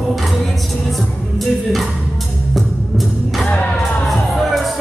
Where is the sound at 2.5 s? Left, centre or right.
Centre.